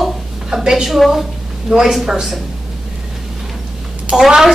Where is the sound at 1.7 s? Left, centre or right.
Right.